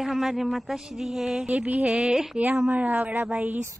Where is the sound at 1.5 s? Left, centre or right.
Right.